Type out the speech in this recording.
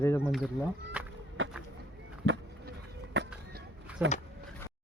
मंदिरला. चल.